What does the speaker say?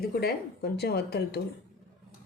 இது கூட கொஞ்சம் வத்தல் தூள்.